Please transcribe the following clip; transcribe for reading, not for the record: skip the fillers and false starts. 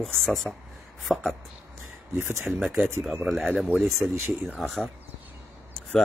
مخصصة فقط لفتح المكاتب عبر العالم وليس لشيء آخر.